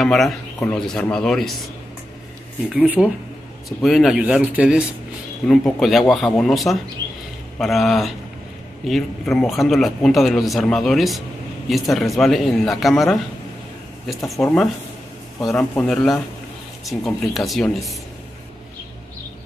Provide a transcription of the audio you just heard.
Cámara con los desarmadores. Incluso se pueden ayudar ustedes con un poco de agua jabonosa para ir remojando la punta de los desarmadores y esta resbale en la cámara. De esta forma podrán ponerla sin complicaciones.